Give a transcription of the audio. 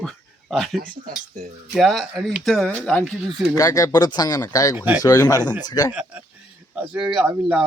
आणि असंच असतं. त्या आणि इथं आणखी दुसरी काय काय परत सांगा ना, काय शिवाजी महाराजांचं काय? असं आम्ही.